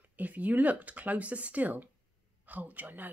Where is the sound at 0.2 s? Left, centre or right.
Right.